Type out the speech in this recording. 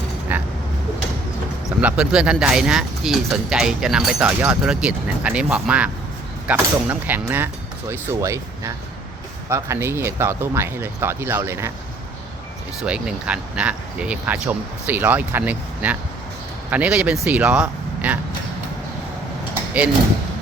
นะ สำหรับเพื่อนๆท่านใดนะฮะที่สนใจจะนำไปต่อยอดธุรกิจนะคันนี้เหมาะมาก กับส่งน้ำแข็งนะสวยๆนะ เพราะคันนี้เอกต่อตู้ใหม่ให้เลยต่อที่เราเลยนะฮะ สวยๆอีกหนึ่งคันนะฮะเดี๋ยวเอกพาชม4ล้ออีกคันหนึ่งนะ คันนี้ก็จะเป็น4ล้อนะ N